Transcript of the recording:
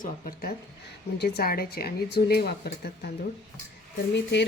वापरतात, म्हणजे जाड्याचे आणि जुने वापरतात तांदूळ. तर मी इथे.